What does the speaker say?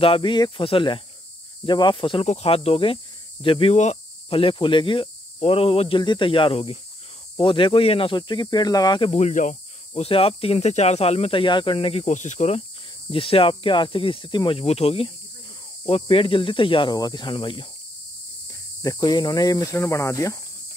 पौधा भी एक फसल है, जब आप फसल को खाद दोगे जब भी वो फले फूलेगी और वो जल्दी तैयार होगी। पौधे को ये ना सोचो कि पेड़ लगा के भूल जाओ, उसे आप 3 से 4 साल में तैयार करने की कोशिश करो, जिससे आपकी आर्थिक स्थिति मजबूत होगी और पेड़ जल्दी तैयार होगा। किसान भाइयों देखो, ये इन्होंने ये मिश्रण बना दिया।